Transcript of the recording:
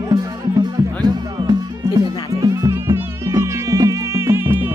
किन नाचेको?